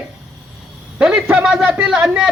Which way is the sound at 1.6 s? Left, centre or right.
Right.